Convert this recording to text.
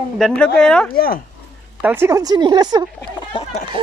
Danlog kayo, no? Yeah. Talsik ang sinilas, oh.